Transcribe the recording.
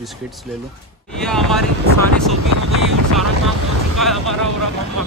Biscuits ले लूँ। ये हमारी सारी शॉपिंग हो गई और सारा काम हो चुका है हमारा, और अब हम।